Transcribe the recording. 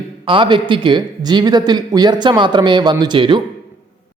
ആ വ്യക്തിക്ക് ജീവിതത്തിൽ ഉയർച്ച മാത്രമേ വന്നു ചേരൂ.